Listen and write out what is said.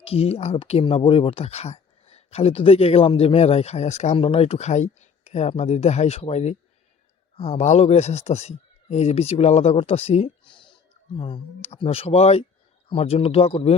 কি আর কেমনা বড়ি ভর্তা খায়। খালি তো দেখে গেলাম যে মেয়েরাই খায়, আজকে আমরা না একটু খাই, খেয়ে আপনাদের দেখাই সবাই। ভালো করে চেষ্টাছি। এই যে বিচিগুলো আলাদা করতেছি। আপনারা সবাই আমার জন্য দোয়া করবেন।